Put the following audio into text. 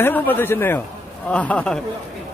행복 받으셨네요. 아.